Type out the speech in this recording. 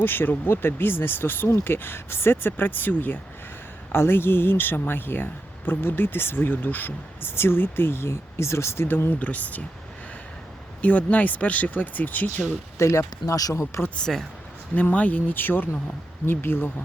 Гроші, робота, бізнес, стосунки – все це працює. Але є й інша магія – пробудити свою душу, зцілити її і зрости до мудрості. І одна із перших лекцій вчителя нашого про це: немає ні чорного, ні білого.